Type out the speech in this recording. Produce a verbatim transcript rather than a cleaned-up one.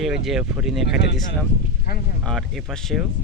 ওই যে হরিণে খাইতে দিয়েছিলাম, আর এপাশেও।